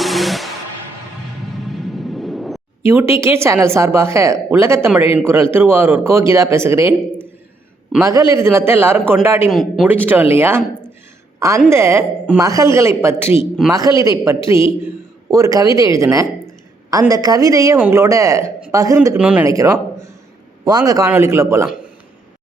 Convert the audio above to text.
UDK channel சார்பாக உலகத்தமிழரின் குரல் திருவாரூர் கோகிதா பேசுகிறேன். மகளிர் தினத்தை எல்லாரும் கொண்டாடி முடிச்சிட்டோம் இல்லையா? அந்த மகள்களை பற்றி, மகளிரை பற்றி ஒரு கவிதை எழுதினேன். அந்த கவிதையை உங்களோட பகிர்ந்துக்கணும்னு நினைக்கிறோம். வாங்க காணொலிக்குள்ளே போகலாம்.